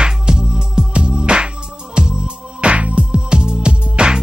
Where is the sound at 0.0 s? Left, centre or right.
Right.